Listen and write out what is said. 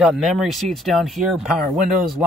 Got memory seats down here, power windows,